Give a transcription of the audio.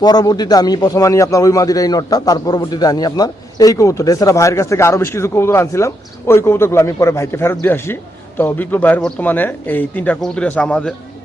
পরবর্তীতে আমি প্রথম আনি আপনার ওই মাদির এই নটটা, তার পরবর্তীতে আনি আপনার এই কবুতর। এছাড়া ভাইয়ের কাছ থেকে আরও বেশ কিছু কবুতর আনছিলাম, ওই কবুতরগুলো আমি পরে ভাইকে ফেরত দিয়ে আসি। তো বিপ্লব ভাইয়ের বর্তমানে এই তিনটা কবুতর আছে আমাদের।